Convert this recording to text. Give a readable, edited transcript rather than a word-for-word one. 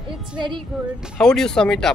It's very good. How would you sum it up?